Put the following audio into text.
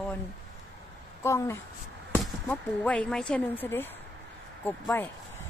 กล่องเนี่ย มาปูไว้อีกไหมเทื่อนึงซะเด้ กบไว้